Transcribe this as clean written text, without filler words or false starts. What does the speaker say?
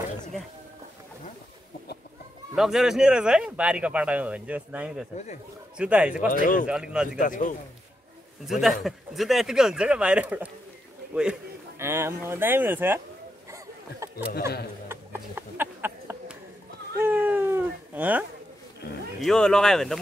Luxurious नै रहेछ है बारीको पाटामा भने चाहिँ दामी रहेछ। जुत्ताहरू चाहिँ कस्तो हुन्छ अलिक नजिक नजिक जुत्ता यतिकै हुन्छ क्या बाहिरबाट। ओए आमा दामी रहेछ यार। यो लगायो भने त।